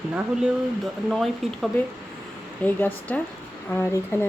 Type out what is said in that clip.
না হলেও 9 ফিট হবে এই গাছটা। আর এখানে।